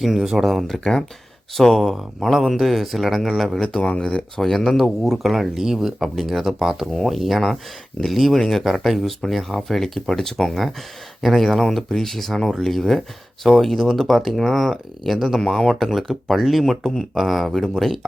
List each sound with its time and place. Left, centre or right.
0.2 s speech: centre
0.7 s speech: centre
3.7 s speech: left
4.0 s speech: centre
5.0 s speech: centre
15.4 s speech: centre